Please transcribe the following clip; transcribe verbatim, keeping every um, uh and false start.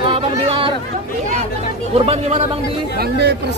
Bang Billar. Kurban gimana Bang Bi? Bang Bi.